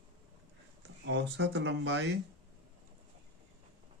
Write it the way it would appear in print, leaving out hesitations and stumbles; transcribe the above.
तो औसत लंबाई।